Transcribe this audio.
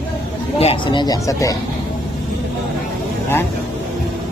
Ya, sini aja, sate. Hah?